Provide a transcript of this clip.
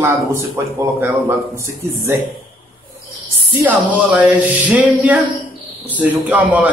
Lado, você pode colocar ela do lado que você quiser. Se a mola é gêmea, ou seja, o que é uma mola